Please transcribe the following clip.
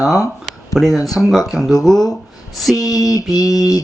우리는 삼각형 누구? CBD의.